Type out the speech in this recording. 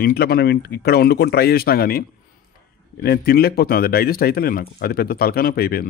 ఇంట్లో మనం ఇక్కడ వండుకొని ట్రై చేసినా కానీ నేను తినలేకపోతున్నాను, అది డైజెస్ట్ అయితలేదు నాకు, అది పెద్ద తలకాయ నొప్పి అయిపోయింది.